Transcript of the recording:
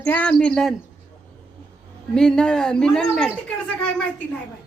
त्या मिलन मिलन मिलन मला बाई मॅडम. तिकडचं काय माहिती नाही बाई.